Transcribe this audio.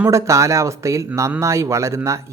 നമ്മുടെ കാലാവസ്ഥയിൽ നന്നായി വളരുന്ന